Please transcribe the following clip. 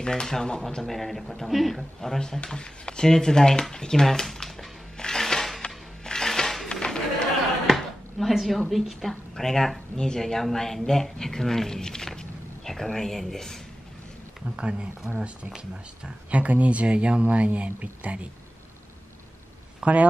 身分証も求められることもなく、下ろしたった。手術代いきます。マジおびきた。これが24万円で100万円。100万円です。お金下ろしてきました。124万円ぴったり。これを。